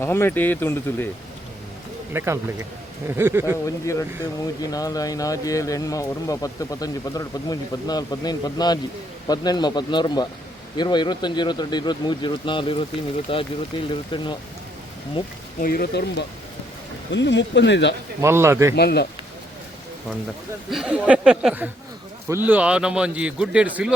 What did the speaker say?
ಆಮೇಟೆ ತುಂಡು ತುಲೆ. ಲೆಕ್ಕ ಅನ್ಪ್ಲಿಗೆ. 1 2 3 4 5 6 7 8 9 10 15 12 13 14 15 16 18 19 20 25 22 23 24 25 26 27 28 29 ಒಂದು 30ನೇದ. ಮಲ್ಲ ಅದೇ. ಮಲ್ಲ. ಫುಲ್ಲು ಆ ನಮ್ಮ ಒಂಜಿ ಗುಡ್ಡೆಡ್ ಸಿಲ್ವರ್.